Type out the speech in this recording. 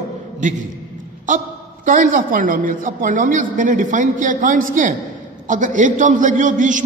Degree. अब kinds of polynomials, अब polynomials मैंने डिफाइन किया है, काइंड्स क्या हैं? अगर एक टर्म्स लगी हो बीच।